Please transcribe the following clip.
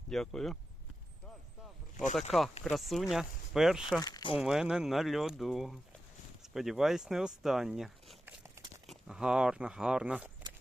Дякую. Отака красуня перша у мене на льоду. Сподіваюсь, не остання. Гарна, гарна.